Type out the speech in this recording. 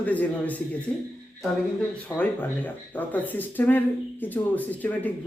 যেভাবে শিখেছি তাহলে কিন্তু সবাই পারবে। অর্থাৎ সিস্টেমের কিছু সিস্টেমেটিক।